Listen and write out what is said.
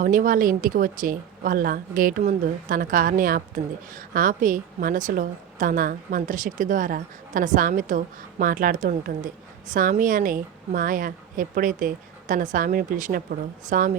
అవని వాళ్ళ ఇంటికి వచ్చి వాళ్ళ గేటు ముందు తన కార్ని ఆపుతుంది. ఆపి మనసులో తన మంత్రశక్తి ద్వారా తన స్వామితో మాట్లాడుతూ ఉంటుంది. స్వామి అని మాయ ఎప్పుడైతే తన స్వామిని పిలిచినప్పుడు స్వామి.